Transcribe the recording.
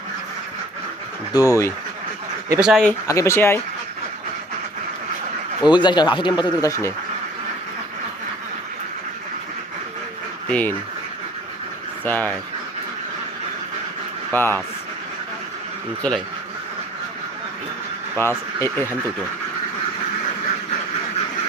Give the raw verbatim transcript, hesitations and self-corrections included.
দুই, এ পেশে আয়, আগে পেশে আয়। ওই ওই যাস না, আশি টিম পাতে যাস নে। তিন, চার, পাঁচ, হুম, চলে পাঁচ। এ এ হ্যাঁ, তো।